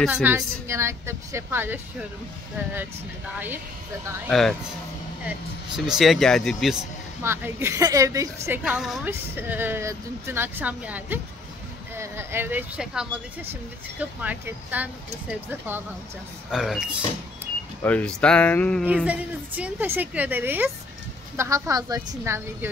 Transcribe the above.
Ben her gün genellikle bir şey paylaşıyorum Çin'e dair, bize dair. Evet. Evet. Şimdi şeye geldik biz. Evde hiçbir şey kalmamış. Dün akşam geldik. Evde hiçbir şey kalmadığı için şimdi çıkıp marketten sebze falan alacağız. Evet. O yüzden İzlediğiniz için teşekkür ederiz. Daha fazla Çin'den video